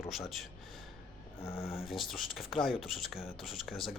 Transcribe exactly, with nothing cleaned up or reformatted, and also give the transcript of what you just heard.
Ruszać. E, Więc troszeczkę w kraju, troszeczkę, troszeczkę za.